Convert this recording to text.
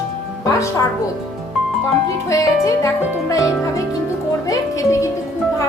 বা শরবত কমপ্লিট হয়ে গেছে। দেখো তোমরা এইভাবে কিন্তু করবে, খেতে কিন্তু খুব ভালো।